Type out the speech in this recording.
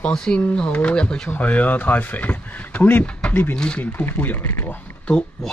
磅先好入去沖。係啊，太肥。咁呢邊噗噗入嚟喎，都哇！